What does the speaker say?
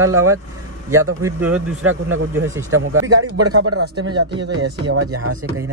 आवाज, या तो फिर जो है दूसरा कुछ ना कुछ जो है सिस्टम होगा। अभी गाड़ी उबड़ खाबड़ रास्ते में जाती है तो ऐसी आवाज़ यहाँ से कहीं ना।